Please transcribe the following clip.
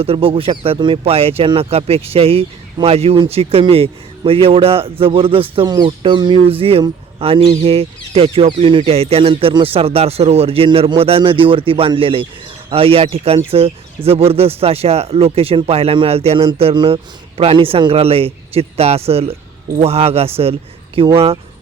तर बघू शकता तुम्ही, पायाच्या नखापेक्षाही माझी उंची कमी आहे. म्हणजे एवढा जबरदस्त मोठं म्युझियम आणि हे statue of unity आहे. त्यानंतरनं सरदार सरोवर, जे नर्मदा नदीवरती बांधलेलं आहे, या ठिकाणचं जबरदस्त अशा लोकेशन पाहायला मिळालं. त्यानंतरनं प्राणी संग्रहालय, चित्ता असेल, वाघ असेल किंवा.